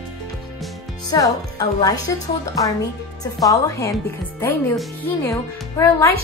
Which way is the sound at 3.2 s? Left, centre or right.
Centre.